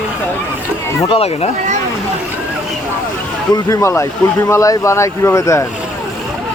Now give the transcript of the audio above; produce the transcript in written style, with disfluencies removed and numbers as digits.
মোটা লাগে না? কুলফি মালাই, কুলফি মালাই বানায় কিভাবে দেন?